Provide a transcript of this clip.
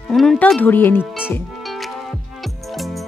উনুনটাও ধরিয়ে নিচ্ছে।